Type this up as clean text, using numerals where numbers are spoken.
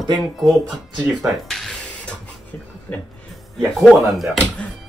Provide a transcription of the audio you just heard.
破天荒パッチリ二重。どういうことや。いや、こうなんだよ。